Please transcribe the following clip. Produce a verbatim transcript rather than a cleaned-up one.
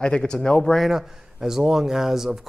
I think it's a no-brainer, as long as, of